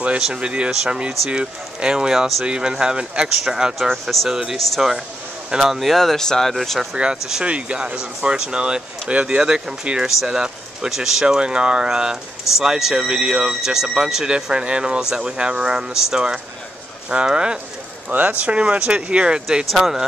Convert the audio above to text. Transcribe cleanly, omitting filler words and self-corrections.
Compilation videos from YouTube, and we also even have an extra outdoor facilities tour. And on the other side, which I forgot to show you guys, unfortunately, we have the other computer set up, which is showing our slideshow video of just a bunch of different animals that we have around the store. Alright, well that's pretty much it here at Daytona.